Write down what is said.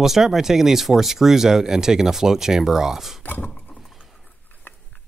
We'll start by taking these four screws out and taking the float chamber off.